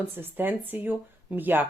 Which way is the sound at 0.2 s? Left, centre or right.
Right.